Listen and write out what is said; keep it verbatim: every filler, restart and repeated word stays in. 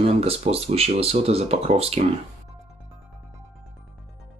Господствующие высоты за Покровским.